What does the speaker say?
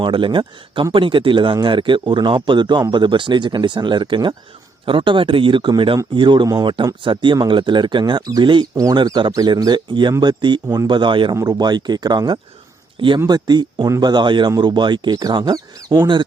மாடலுங்க. கம்பெனி கத்தியில் தாங்க இருக்குது. ஒரு 40 to 50% கண்டிஷனில் இருக்குங்க. ரொட்டவேட்டர் இருக்கும் இடம் ஈரோடு மாவட்டம் சத்தியமங்கலத்தில் இருக்குங்க. விலை ஓனர் தரப்பிலிருந்து 89,000 ரூபாய் கேட்குறாங்க. 89,000 ரூபாய் கேட்குறாங்க. ஓனர்.